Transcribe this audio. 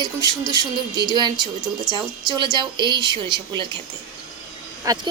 এরকম সুন্দর সুন্দর ভিডিও অ্যান্ড ছবি তুলতে চাও, চলে যাও এই সরিষা ফুলের খেতে। আজকে।